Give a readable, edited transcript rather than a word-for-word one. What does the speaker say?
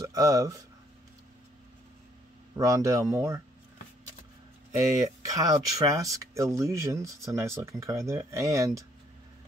Of Rondale Moore. A Kyle Trask Illusions. It's a nice looking card there. And